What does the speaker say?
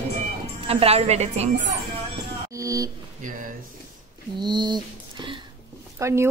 I'm proud of it, it seems. Yes. Got new.